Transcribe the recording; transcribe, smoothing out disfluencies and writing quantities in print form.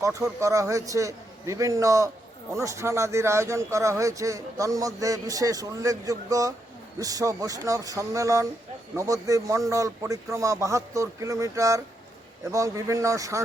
কঠোর করা হয়েছে, বিভিন্ন অনুষ্ঠানাদির আয়োজন করা হয়েছে। তন্মধ্যে বিশেষ উল্লেখযোগ্য বিশ্ব বৈষ্ণব সম্মেলন, নবদ্বীপ মণ্ডল পরিক্রমা 72 কিলোমিটার এবং বিভিন্ন।